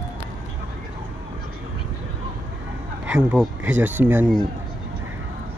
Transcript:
행복해졌으면.